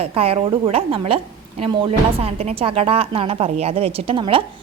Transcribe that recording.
കയറോടുകൂടെ നമ്മൾ ഇങ്ങനെ മുകളിലുള്ള സാധനത്തിനെ ചകട എന്നാണ് പറയുക. അത് വെച്ചിട്ട് നമ്മൾ